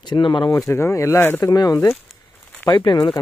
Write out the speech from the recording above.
சின்ன மரமும் வச்சுருக்காங்க. எல்லா இடத்துக்குமே வந்து பைப் லைன் வந்து.